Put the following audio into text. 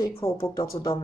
Ik hoop ook dat er dan